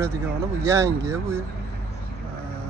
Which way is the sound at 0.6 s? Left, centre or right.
Centre.